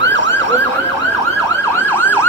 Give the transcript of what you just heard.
(no speech)